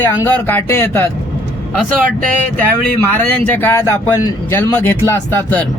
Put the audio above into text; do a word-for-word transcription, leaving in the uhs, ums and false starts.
अंगावर काटे येतात. असं वाटतंय त्यावेळी महाराजांच्या काळात आपण जन्म घेतला असता तर.